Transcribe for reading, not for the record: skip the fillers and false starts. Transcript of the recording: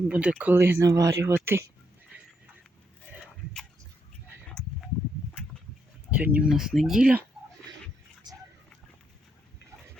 Буде коли наварювати. Сьогодні в нас неділя.